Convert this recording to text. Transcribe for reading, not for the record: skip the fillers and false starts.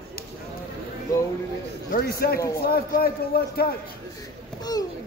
Loaded it. 30 seconds left, guys. Don't let touch. Boom.